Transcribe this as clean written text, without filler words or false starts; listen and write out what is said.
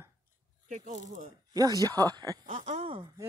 Take over what? Your yard. Uh-uh.